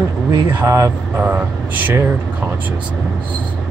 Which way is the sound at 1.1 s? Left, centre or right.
Right.